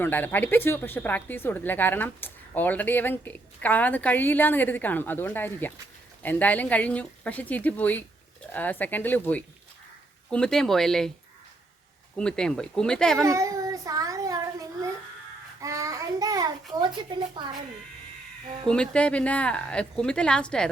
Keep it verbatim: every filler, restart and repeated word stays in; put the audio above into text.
ഉണ്ടായിരുന്നു. പഠിപ്പിച്ചു, പക്ഷെ പ്രാക്ടീസ് കൊടുത്തില്ല. കാരണം ഓൾറെഡി അവൻ കാത് കഴിയില്ല എന്ന് കരുതി കാണും, അതുകൊണ്ടായിരിക്കാം. എന്തായാലും കഴിഞ്ഞു. പക്ഷെ ചീറ്റിപ്പോയി, സെക്കൻഡിൽ പോയി. കുമിത്തേം പോയല്ലേ? കുമിത്തേം പോയി. കുമിത്തെ അവൻ ഒരു സാറ് അവിടെ നിന്ന് ആ, എന്റെ കോച്ച് പിന്നെ പറഞ്ഞു. കുമിത്തെ പിന്നെ കുമിത്തെ ലാസ്റ്റായിരുന്നു.